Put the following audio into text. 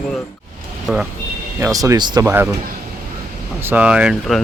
बघा, हे असं दिसतं बाहेरून, असा एंट्रन्स.